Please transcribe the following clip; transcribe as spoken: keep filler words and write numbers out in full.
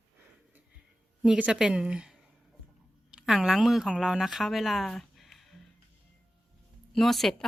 นี่ก็จะเป็น อ่างล้างมือของเรานะคะ เวลา นวดเสร็จ